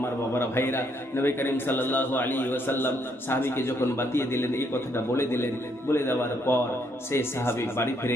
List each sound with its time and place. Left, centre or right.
0.0 s a man's voice: left